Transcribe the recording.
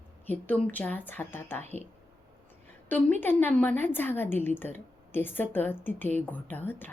हे तुमच्याच हातात आहे. तुम्ही त्यांना मनात जागा दिली तर ते सतत तिथे घोटाळत राहतात.